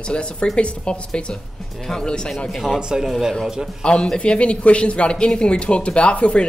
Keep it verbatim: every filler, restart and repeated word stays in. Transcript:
So that's a free pizza to Papa's Pizza. Yeah, Can't really say no, can you? Can't say no to that, Roger. Um, if you have any questions regarding anything we talked about, feel free to